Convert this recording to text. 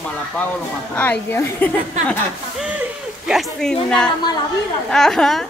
Malapago lo mató. Ay, Dios. Casi nada. Mala vida. Ajá.